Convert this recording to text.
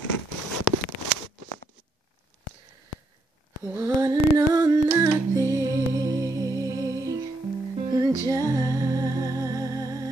Wanna know nothing, just.